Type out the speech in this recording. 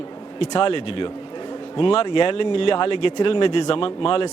ithal ediliyor. Bunlar yerli milli hale getirilmediği zaman maalesef.